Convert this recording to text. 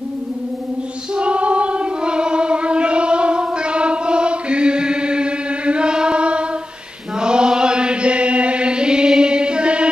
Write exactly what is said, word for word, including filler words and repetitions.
Som går lokka på kua når det lite.